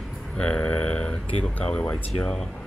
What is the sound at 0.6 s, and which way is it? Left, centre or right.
Speech, left.